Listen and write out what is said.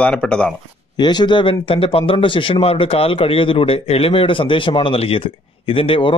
പ്രധാനപ്പെട്ടതാണ്. യേശുദേവൻ തന്റെ 12 ശിഷ്യന്മാരുടെ കാൽ കഴുകിയതിലൂടെ എളിമയുടെ സന്ദേശമാണ് നൽകിയത്. ഇതിന്റെ ഓർമ്മ.